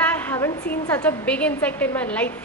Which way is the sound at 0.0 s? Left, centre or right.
Centre.